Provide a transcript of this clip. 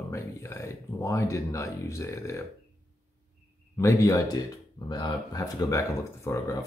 Why didn't I use air there? Maybe I did. I mean, I have to go back and look at the photograph.